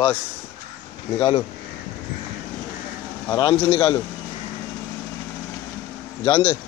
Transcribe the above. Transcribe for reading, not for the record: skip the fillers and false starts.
बस निकालो, आराम से निकालो, जान दे।